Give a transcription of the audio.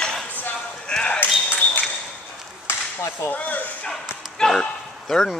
My fault. Third and